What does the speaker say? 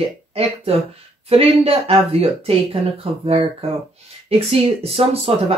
Je echte vrienden hebben je tegen gewerken. Ik zie some sort of.